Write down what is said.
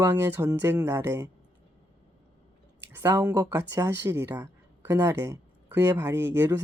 왕의 전쟁 날에 싸운 것 같이 하시리라. 그날에 그의 발이